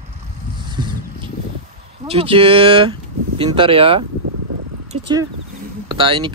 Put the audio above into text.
Cucu, pintar ya. Cucu. Ini.